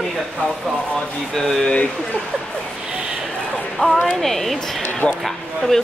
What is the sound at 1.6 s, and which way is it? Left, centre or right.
Speech, left.